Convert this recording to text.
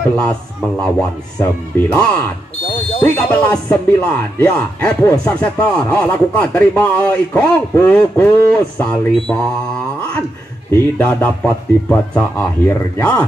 11 melawan 9. 13-9 ya. Epo setter, oh, lakukan terima Ikong, pukul Saliman tidak dapat dibaca akhirnya.